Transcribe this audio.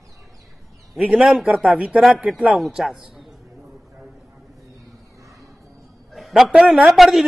વિજ્ઞાન કરતા વિતરાગ કેટલા ઊંચા છે. ડોક્ટરે ના પાડી દીધી.